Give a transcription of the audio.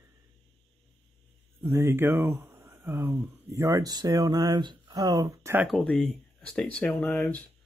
There you go. Yard sale knives. I'll tackle the estate sale knives.